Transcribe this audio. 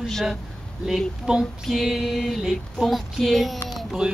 Les pompiers, les pompiers.